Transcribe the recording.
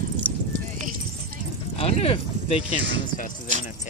I wonder if they can't run as fast as they don't have tails.